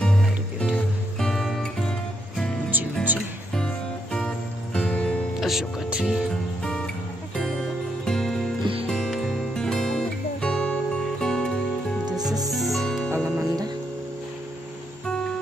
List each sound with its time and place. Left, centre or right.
0.0 s music: centre
1.1 s music: centre
2.7 s music: right
3.5 s music: centre
5.4 s music: centre
5.9 s music: centre
6.6 s music: centre
12.4 s music: centre
13.1 s music: right
15.0 s music: centre